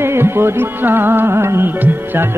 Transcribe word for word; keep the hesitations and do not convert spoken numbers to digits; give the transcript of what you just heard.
পরিত্রাণ।